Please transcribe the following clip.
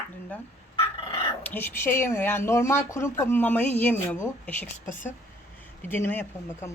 Dünden. Hiçbir şey yemiyor. Yani normal kuru mamayı yemiyor bu eşek sıpası. Bir deneme yapalım bakalım.